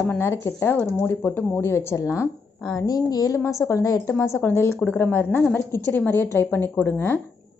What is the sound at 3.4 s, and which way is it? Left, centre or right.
Speech, left.